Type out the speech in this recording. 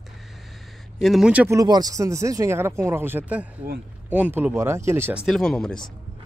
Endi muncha puli bor chiqsin desangiz, shunga qarab qo'ng'iroq qilishadi-da. 10. 10 puli bor, ha, kelishasiz. Telefon nomeringiz?